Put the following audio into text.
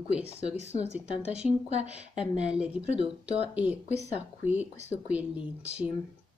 Questo che sono 75 ml di prodotto e questo qui è l'inci.